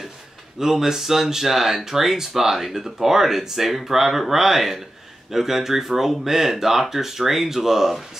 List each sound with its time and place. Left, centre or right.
0.6 s speech: centre